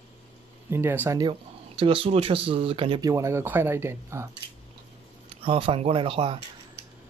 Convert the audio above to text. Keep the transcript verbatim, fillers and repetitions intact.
零点三六，这个速度确实感觉比我那个快了一点啊。然后反过来的话。